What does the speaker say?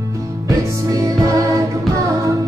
Makes me like a mom.